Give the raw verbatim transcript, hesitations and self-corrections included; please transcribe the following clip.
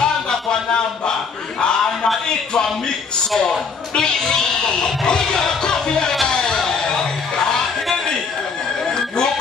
Kwa namba anaitwa Mickson. Piga makofi wewe. Lakini yuko.